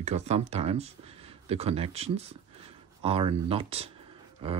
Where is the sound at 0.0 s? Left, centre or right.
Right.